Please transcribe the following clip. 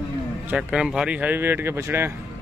Check करें, भारी heavy weight के बछड़े हैं।